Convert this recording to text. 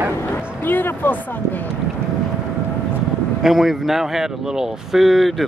Beautiful Sunday. And we've now had a little food, a